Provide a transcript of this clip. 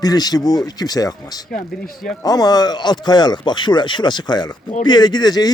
Bilinçli bu kimse yakmaz. Yani bilinçli yakmaz. Ama alt kayalık. Bak şurası kayalık. Bu bir yere gideceği.